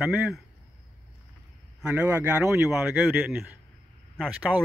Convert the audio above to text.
Come here. I know I got on you a while ago, didn't you? I scalded.